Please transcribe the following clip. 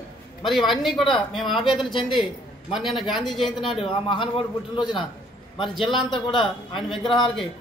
మరి ఇవన్నీ కూడా మేము ఆవేదన చెంది మరి నిన్న గాంధీ జయంతి నాడు ఆ మహానుభావుడు పుట్టినరోజున మరి జిల్లా అంతా కూడా ఆయన విగ్రహాలకి.